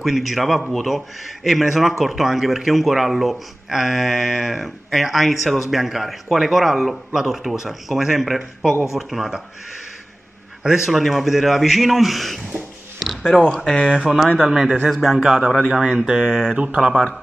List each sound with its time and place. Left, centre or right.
0.0 s speech: centre
10.6 s a man's voice: centre
11.0 s speech: centre
13.5 s speech: centre
14.4 s speech: centre
16.5 s speech: right